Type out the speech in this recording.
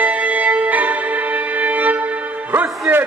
Русня.